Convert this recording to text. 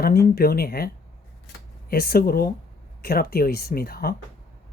변에 S극으로 결합되어 있습니다.